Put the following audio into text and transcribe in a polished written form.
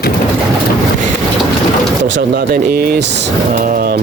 Itong sound natin is